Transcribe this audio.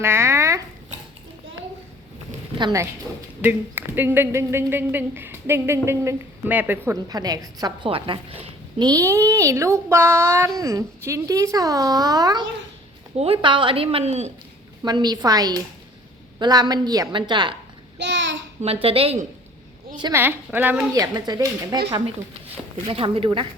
นะ ทำไหน ดึง ดึงดึงดึงดึงดึงดึงดึงดึงดึงดึงแม่เป็นคนแผนก support นะ นี่ลูกบอลชิ้นที่สอง อุ้ยเปาอันนี้มันมีไฟ เวลามันเหยียบมันจะเด้ง ใช่ไหมเวลามันเหยียบมันจะเด้งเดี๋ยวแม่ทำให้ดูเดี๋ยวแม่ทำให้ดูนะ